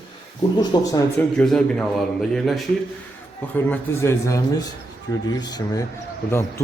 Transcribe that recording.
Qurtuluş 93-ün gözəl binalarında yerləşir. Bax, hörmətli izləyicilərimiz, gördüyünüz kimi buradan.